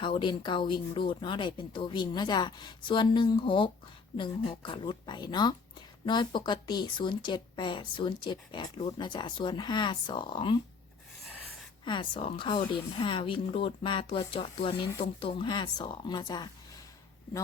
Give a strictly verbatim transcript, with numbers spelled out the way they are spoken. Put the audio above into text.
เขาเด่นเกาวิ่งรูดเนาะได้เป็นตัววิ่งเนาะจ้ะส่วนหนึ่งหก หนึ่งหกก็รุดไปเนาะ น้อยปกติ ศูนย์เจ็ดแปด ศูนย์เจ็ดแปดรุดเนาะจ้ะส่วน ห้าสอง ห้าสองเข้าเด่น ห้า วิ่งรูดมาตัวเจาะตัวเน้นตรงๆ ห้าสองเนาะจ้ะ